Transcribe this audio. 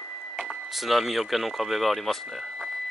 津波よけの壁がありますね。